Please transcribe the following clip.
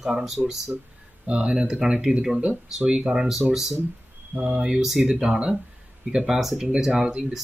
Current source അതിനകത്ത് connect ചെയ്തിട്ടുണ്ട്. So ഈ കറണ്ട് സോഴ്സും യൂസ് ചെയ്തിട്ടാണ് ഈ കപ്പാസിറ്ററിന്റെ ചാർജിങ്.